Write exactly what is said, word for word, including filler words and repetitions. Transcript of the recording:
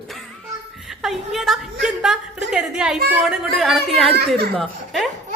അയ്യടാ, എന്താ ഇവിടെ കരുതി ഐഫോൺ ഇങ്ങോട്ട് അണക്ക് ഞാൻ എടുത്തിരുന്നോ? ഏ?